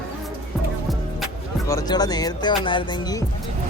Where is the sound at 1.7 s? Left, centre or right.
Centre.